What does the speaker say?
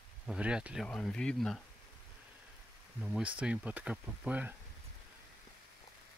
Вряд ли вам видно, но мы стоим под КПП.